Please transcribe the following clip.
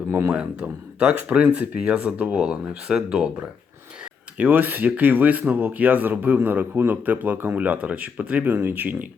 Моментом. Так, в принципі, я задоволений, все добре. І ось який висновок я зробив на рахунок теплоакумулятора, чи потрібен він, чи ні.